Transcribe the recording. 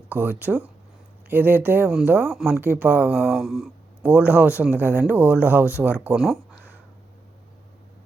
చెప్పుకోవచ్చు. ఏదైతే ఉందో మనకి ఓల్డ్ హౌస్ ఉంది కదండి, ఓల్డ్ హౌస్ వరకును.